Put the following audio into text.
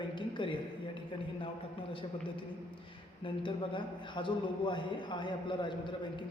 Banking career या ठिकाणी हे नाव टाकणार अशा पद्धतीने. नंतर बघा, हा जो लोगो आहे हा आहे आपला राजमुद्रा बँकिंग.